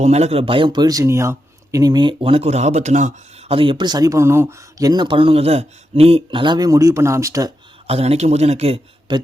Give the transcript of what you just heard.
உன் மேலே இருக்கிற பயம் போயிடுச்சு நீயா. இனிமே உனக்கு ஒரு ஆபத்துனா அதை எப்படி சரி பண்ணணும், என்ன பண்ணணுங்கிறத நீ நல்லாவே முடிவு பண்ண ஆரம்பிச்சிட்ட. அதை நினைக்கும் போது எனக்கு.